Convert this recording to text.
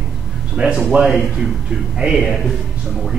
So that's a way to add some more.